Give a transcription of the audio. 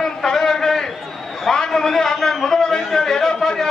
தலைவர்கள் மாண்புமிகு அண்ணன் முதலமைச்சர் எடப்பாடி.